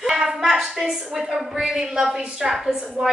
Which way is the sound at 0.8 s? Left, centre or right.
Centre.